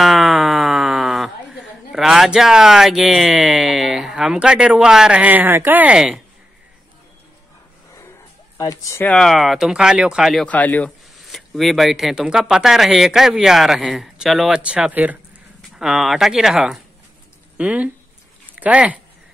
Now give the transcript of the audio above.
हाँ, राजा आगे हमका डरवा रहे हैं कै। अच्छा तुम खा लियो खा लियो खा लियो, वे बैठे हैं, तुमका पता रहे कै भी आ रहे हैं। चलो अच्छा फिर, हाँ अटक ही रहा। कै।